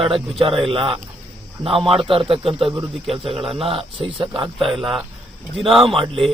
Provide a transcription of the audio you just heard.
ಆಡಕ್ ವಿಚಾರ ಇಲ್ಲ. ನಾವು ಮಾಡ್ತಾ ಇರ್ತಕ್ಕಂಥ ಅಭಿವೃದ್ಧಿ ಕೆಲಸಗಳನ್ನ ಸಹಿಸಕ್ ಆಗ್ತಾ ಇಲ್ಲ. ದಿನಾ ಮಾಡ್ಲಿ.